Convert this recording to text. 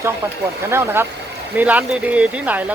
ช่องปันป่วน Channel นะครับ มีร้านดีๆที่ไหนแล้ว